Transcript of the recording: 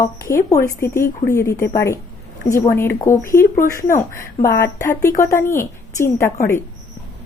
পক্ষে পরিস্থিতি ঘুরিয়ে দিতে পারে। জীবনের গভীর প্রশ্ন বা আধ্যাত্মিকতা নিয়ে চিন্তা করে।